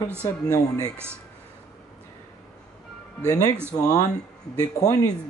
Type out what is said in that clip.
Said no, next. The next one, the coin is